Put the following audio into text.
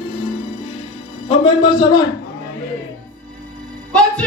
Amen bazalwane. Bathi.